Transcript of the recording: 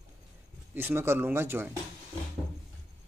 इसमें कर लूँगा ज्वाइन।